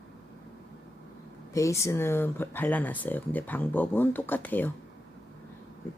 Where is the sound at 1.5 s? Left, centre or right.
Centre.